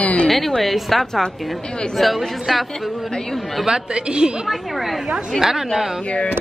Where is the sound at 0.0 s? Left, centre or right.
Left.